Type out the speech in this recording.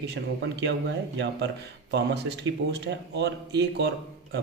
Open किया हुआ है। यहाँ पर फार्मासिस्ट की पोस्ट है और एक और।